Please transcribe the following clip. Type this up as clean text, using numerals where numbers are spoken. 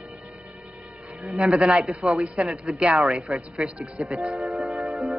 I remember the night before we sent it to the gallery for its first exhibit.